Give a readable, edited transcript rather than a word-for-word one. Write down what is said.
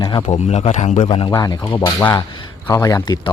นะครับผมแล้วก็ทางเบิร์ดวันว่างเนี่ยเขาก็บอกว่าเขาพยายามติดต่อ